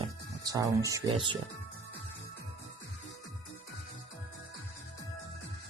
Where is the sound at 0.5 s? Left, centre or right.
Centre.